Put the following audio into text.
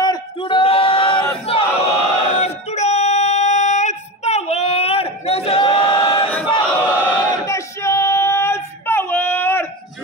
Students power! Students power! Nation's power! Nation's power!